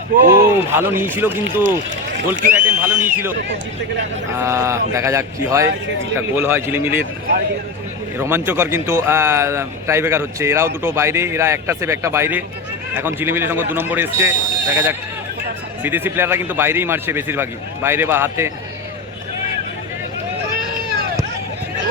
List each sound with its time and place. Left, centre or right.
0.3 s speech: centre
4.4 s speech: centre
8.2 s speech: centre